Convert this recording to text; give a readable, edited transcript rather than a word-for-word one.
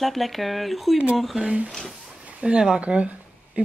Slaap lekker. Goedemorgen. We zijn wakker. Ik